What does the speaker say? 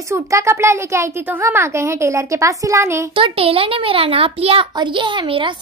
Suit का कपड़ा लेके आई थी, तो हम आ गए हैं टेलर के पास सिलाने। तो टेलर ने मेरा नाप लिया और ये है मेरा।